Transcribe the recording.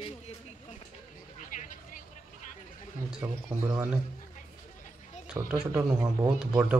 ସବୁ କୁମ୍ଭୀରମାନେ ଛୋଟ ଛୋଟ ନୁହଁ, ବହୁତ ବଡ଼।